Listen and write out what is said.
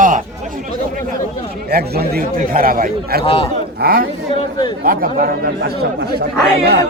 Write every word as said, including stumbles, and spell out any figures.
একজন দিয়ে তুই খারাপ ভাই আর হ্যাঁ, পাকা বারো হাজার পাঁচশো পাঁচশো।